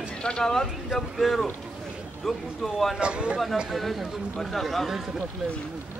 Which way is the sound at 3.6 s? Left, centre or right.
Centre.